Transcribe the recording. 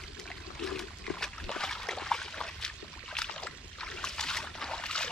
(no speech)